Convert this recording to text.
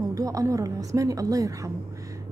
موضوع أنور العثماني الله يرحمه.